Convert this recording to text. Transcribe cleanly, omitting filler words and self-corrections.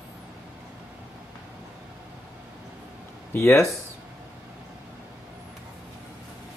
Yes.